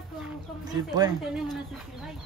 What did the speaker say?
Como dice, Sí, pues. Tenemos necesidad.